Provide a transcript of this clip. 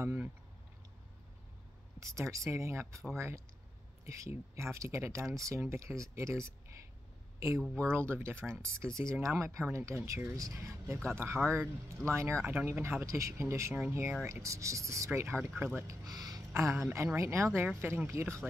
Start saving up for it if you have to get it done soon, because it is a world of difference, because these are now my permanent dentures. They've got the hard liner. I don't even have a tissue conditioner in here. It's just a straight hard acrylic. And right now they're fitting beautifully.